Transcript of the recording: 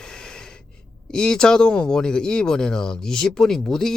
이 자동은 보니까 이번에는 20번이 무디기.